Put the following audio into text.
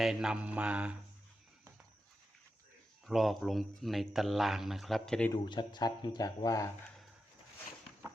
ได้นำมา ลอกลงในตารางนะครับ จะได้ดูชัดๆเนื่องจากว่า